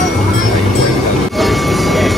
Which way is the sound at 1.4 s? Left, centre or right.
Centre.